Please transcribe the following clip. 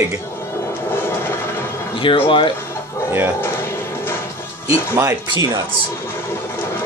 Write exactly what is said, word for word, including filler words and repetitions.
You hear it, Wyatt? Yeah. Eat my peanuts.